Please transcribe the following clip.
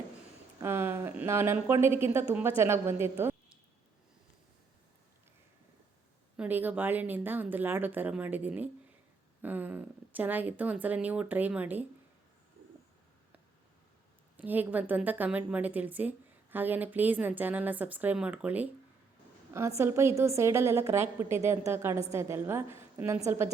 ನಾನು ಅಂದ್ಕೊಂಡಿದ್ದಕ್ಕಿಂತ ತುಂಬ ಚೆನ್ನಾಗಿ ಬಂದಿತ್ತು. ನೋಡಿ, ಈಗ ಬಾಳೆಹಣ್ಣಿಂದ ಒಂದು ಲಾಡು ಥರ ಮಾಡಿದ್ದೀನಿ. ಚೆನ್ನಾಗಿತ್ತು. ಒಂದು ಸಲ ನೀವು ಟ್ರೈ ಮಾಡಿ ಹೇಗೆ ಬಂತು ಅಂತ ಕಮೆಂಟ್ ಮಾಡಿ ತಿಳಿಸಿ. ಹಾಗೆಯೇ ಪ್ಲೀಸ್ ನನ್ನ ಚಾನಲ್ನ ಸಬ್ಸ್ಕ್ರೈಬ್ ಮಾಡ್ಕೊಳ್ಳಿ. ಸ್ವಲ್ಪ ಇದು ಸೈಡಲ್ಲೆಲ್ಲ ಕ್ರ್ಯಾಕ್ ಬಿಟ್ಟಿದೆ ಅಂತ ಕಾಣಿಸ್ತಾ ಇದೆ ಅಲ್ವಾ? ನಾನು ಸ್ವಲ್ಪ.